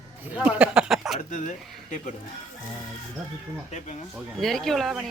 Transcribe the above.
அடுத்தது டேப் எடுங்க. டேப் எங்க? இது வரைக்கும் இவ்வளோ பண்ணி.